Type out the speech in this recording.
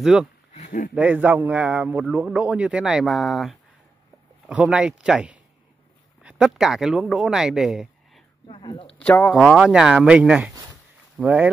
Dương. Đây dòng một luống đỗ như thế này mà hôm nay chảy tất cả cái luống đỗ này để cho có nhà mình này với.